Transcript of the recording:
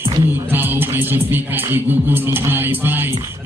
Uta umeshafika Iguguno, bye bye.